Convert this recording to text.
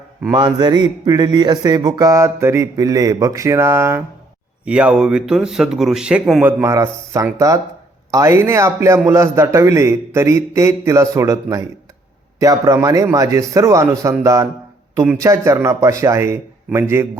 मांजरी पिडली असे भुका तरी पिल्ले भक्षिना. या ओवीतून सद्गुरू शेख मोहम्मद महाराज सांगतात, आईने आपल्या मुलास दाटविले तरी ते तिला सोडत नाहीत. त्याप्रमाणे माझे सर्व अनुसंधान तुमच्या चरणापाशी आहे. म्हणजे.